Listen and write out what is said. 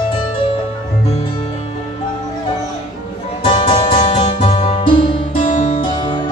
(no speech)